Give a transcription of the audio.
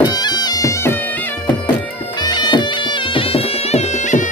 (no speech)